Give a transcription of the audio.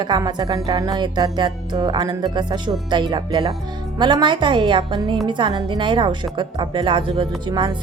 कामाचा कंटाळा न येता त्यात आनंद कसा शोधता येईल आपल्याला. मला माहीत आहे, आपण नेहमीच आनंदी नाही राहू शकत. आपल्याला आजूबाजूची माणसं.